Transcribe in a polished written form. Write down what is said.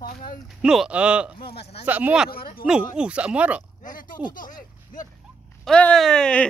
នោះអឺសក់មាត់នោះអូសក់មាត់អូអេ។